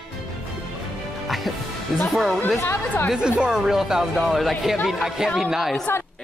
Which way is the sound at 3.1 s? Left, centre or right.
Centre.